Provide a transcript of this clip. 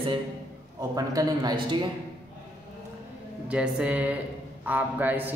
Open कर लेंगे guys, ठीक है। जैसे आप गाइस।